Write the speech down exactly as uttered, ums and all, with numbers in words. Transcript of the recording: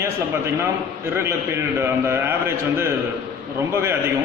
இயர்ஸில் பார்த்தீங்கன்னா irregular period அந்த ஆவரேஜ் வந்து ரொம்பவே அதிகம்.